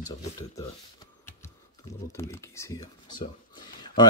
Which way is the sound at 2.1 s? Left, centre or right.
Centre.